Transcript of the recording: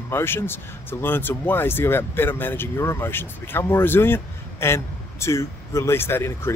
Emotions, to learn some ways to go about better managing your emotions, to become more resilient and to release that inner critic.